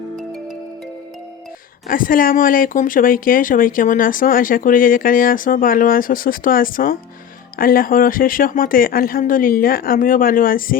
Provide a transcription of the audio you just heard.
আসসালামু আলাইকুম সবাইকে, সবাই কেমন আছো? আশা করি যে যেখানে আছো ভালো আছো, সুস্থ আছো। আল্লাহর অশেষ রহমতে আলহামদুলিল্লাহ আমিও ভালো আছি।